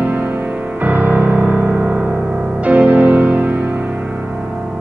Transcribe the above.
(no speech)